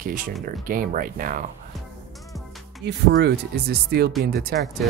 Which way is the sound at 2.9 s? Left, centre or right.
Right.